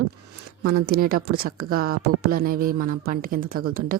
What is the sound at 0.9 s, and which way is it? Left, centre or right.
Speech, right.